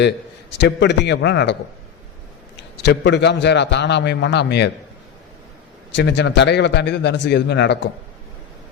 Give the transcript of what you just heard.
Step எடுத்தீங்க அப்படின்னா நடக்கும். ஸ்டெப் எடுக்காமல் சார் தானாக அமையுமானா அமையாது. சின்ன சின்ன தடைகளை தாண்டி தான் தனுசுக்கு எதுவுமே நடக்கும்.